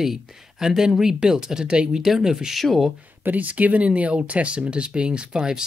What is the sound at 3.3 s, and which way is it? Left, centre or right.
Speech, right.